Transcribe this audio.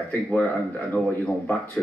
I think I know what you're going back to.